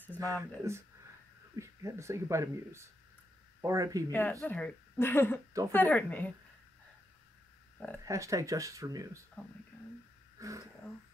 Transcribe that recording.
His mom did. We had to say goodbye to Muse. R.I.P. Muse. Yeah, that hurt. Don't forget. That hurt me. But hashtag justice for Muse. Oh my god. I need to go.